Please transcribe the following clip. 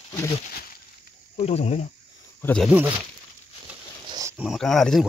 अन्त त्यो कोही ठाउँ चाहिँ हुँदैन, खुट्टा झ्याप्नु हुन्छ त। काँडाहरूले चाहिँ।